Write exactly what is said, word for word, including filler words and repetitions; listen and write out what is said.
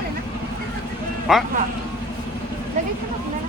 हा. लगेच.